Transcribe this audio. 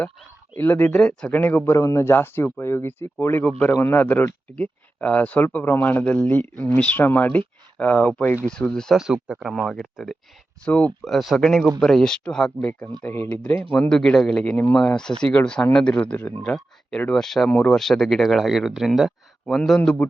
ಇಲ್ಲದಿದ್ದರೆ ಸಗಣಿ ಗೊಬ್ಬರವನ್ನು ಜಾಸ್ತಿ ಉಪಯೋಗಿಸಿ ಕೋಳಿ ಗೊಬ್ಬರವನ್ನು ಅದರೊಟ್ಟಿಗೆ ಸ್ವಲ್ಪ ಪ್ರಮಾಣದಲ್ಲಿ ಮಿಶ್ರ ಮಾಡಿ ಉಪಯೋಗಿಸುವುದು ಸಹ ಸೂಕ್ತ ಕ್ರಮವಾಗಿರ್ತದೆ. ಸೊ ಸಗಣಿ ಗೊಬ್ಬರ ಎಷ್ಟು ಹಾಕಬೇಕಂತ ಹೇಳಿದರೆ, ಒಂದು ಗಿಡಗಳಿಗೆ ನಿಮ್ಮ ಸಸಿಗಳು ಸಣ್ಣದಿರುವುದರಿಂದ, 2 ವರ್ಷ 3 ವರ್ಷದ ಗಿಡಗಳಾಗಿರೋದ್ರಿಂದ ಒಂದೊಂದು.